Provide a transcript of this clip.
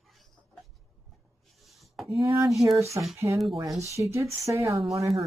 And here are some penguins. She did say on one of her